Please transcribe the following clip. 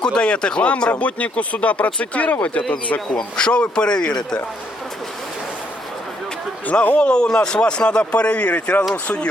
Даєте Вам, хлопцям? Работнику суда, процитировать этот закон? Що ви перевірите? На голову нас вас треба перевірити разом з суддєю.